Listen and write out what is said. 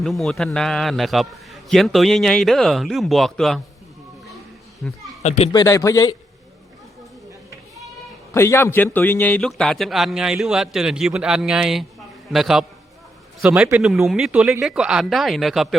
นุโมทนานะครับ เขียนตัวใหญ่ๆเด้อลืมบอกตัว อันเป็นไปได้พยายามเขียนตัวใหญ่ๆลูกตาจังอ่านง่ายหรือว่าเจ้าหน้าที่เพิ่นอ่านง่ายนะครับ สมัยเป็นหนุ่มๆนี่ตัวเล็กๆก็อ่านได้นะครับแต่